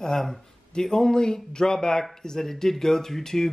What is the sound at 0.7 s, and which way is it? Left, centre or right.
Speech, left.